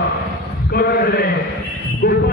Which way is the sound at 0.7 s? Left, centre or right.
Left.